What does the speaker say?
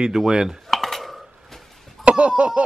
To win. Oh!